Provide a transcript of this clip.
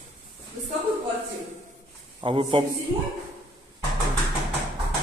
Вы с какой квартиры? А вы по... Седьмой?